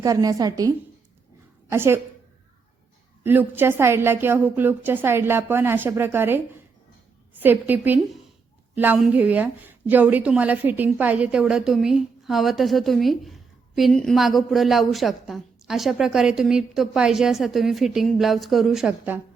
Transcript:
करण्यासाठी असे लुकच्या साईडला किंवा हुक लुकच्या साईडला आपण अशा प्रकारे सेफ्टी पिन लावून घेऊया. जेवढी तुम्हाला फिटिंग पाहिजे तेवढं तुम्ही हवं तसं तुम्ही पिन मागं पुढं लावू शकता. अशा प्रकारे तुम्ही तो पाहिजे असा तुम्ही फिटिंग ब्लाऊज करू शकता.